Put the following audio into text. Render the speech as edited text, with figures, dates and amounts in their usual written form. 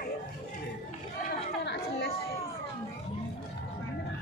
Ora jelas.